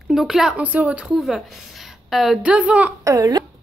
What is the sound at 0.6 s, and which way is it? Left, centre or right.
Speech, centre.